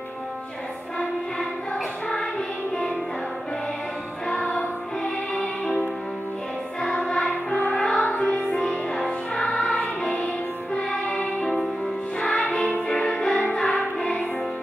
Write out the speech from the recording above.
Just one candle shining in the window pane gives a light for all to see, a shining flame, shining through the darkness.